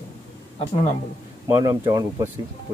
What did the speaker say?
આપનું નામ બોલો. મારું નામ ચૌહાણ ભૂપતસિંહ.